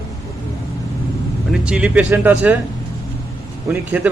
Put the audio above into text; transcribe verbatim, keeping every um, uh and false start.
উনি chilli patient আছে, উনি খেতে।